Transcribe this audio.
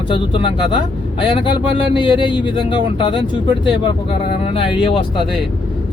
చదువుతున్నాం కదా, ఆ వెనకాలపల్లి అనే ఏరియా ఈ విధంగా ఉంటుంది అని చూపెడితే మనకు ఒక రకమైన ఐడియా వస్తుంది.